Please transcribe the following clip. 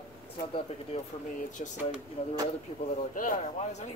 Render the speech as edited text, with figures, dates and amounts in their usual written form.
It's not that big a deal for me. It's just that, you know, there are other people that are like, yeah, why is